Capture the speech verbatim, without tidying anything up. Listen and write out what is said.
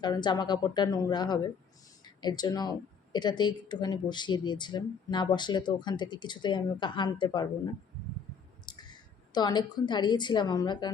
কারণ জামা কাপড়টা নোংরা হবে, এর জন্য এটাতেই একটুখানি বসিয়ে দিয়েছিলাম। না বসালে তো ওখান থেকে কিছুতেই আমি ওকে আনতে পারবো না। তো অনেকক্ষণ দাঁড়িয়েছিলাম আমরা, কারণ।